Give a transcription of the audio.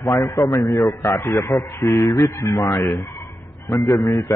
ไปก็ไม่มีโอกาสที่จะพบชีวิตใหม่ มันจะมีแต่